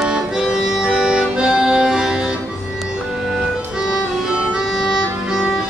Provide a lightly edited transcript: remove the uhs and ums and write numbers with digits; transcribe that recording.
(no speech)